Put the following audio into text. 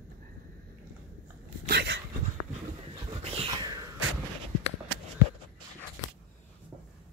I got it.